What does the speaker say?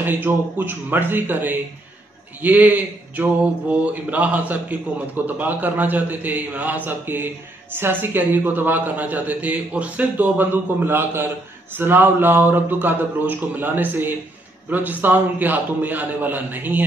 चाहे जो कुछ मर्जी करें, ये जो वो इमरान खान साहब की हुकूमत को तबाह करना चाहते थे, इमरान खान साहब के सियासी कैरियर को तबाह करना चाहते थे, और सिर्फ दो बंदों को मिलाकर सनाउल्लाह और अब्दुल कादिर बलोच को मिलाने से बलोचिस्तान उनके हाथों में आने वाला नहीं है।